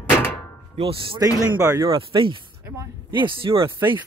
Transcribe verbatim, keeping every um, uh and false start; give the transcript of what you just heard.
You're stealing, bro. You're a thief. Am I? Yes, you're a thief.